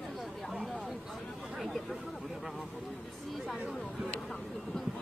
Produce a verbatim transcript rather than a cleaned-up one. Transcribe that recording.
这个凉的，吸一下更容易。